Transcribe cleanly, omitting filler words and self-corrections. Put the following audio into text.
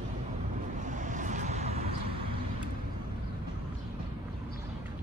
(no speech)